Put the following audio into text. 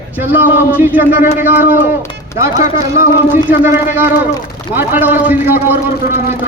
చెల్లా వంశీచంద్ రెడ్డి గారు, డాక్టర్ చెల్లా వంశీచంద్ రెడ్డి గారు మాట్లాడవలసిందిగా కోరుకుంటున్నాం.